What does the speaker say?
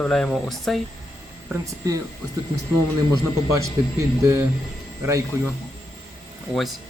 Вставляємо ось цей. В принципі, ось тут він встановлений, можна побачити під рейкою. Ось.